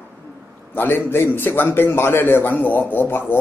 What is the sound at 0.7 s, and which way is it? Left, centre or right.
A man's voice, left.